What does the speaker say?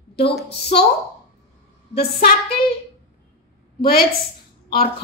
So the circled words are